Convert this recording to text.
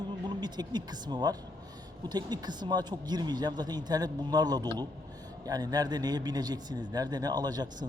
Bunun bir teknik kısmı var. Bu teknik kısma çok girmeyeceğim. Zaten internet bunlarla dolu. Yani nerede neye bineceksiniz, nerede ne alacaksınız.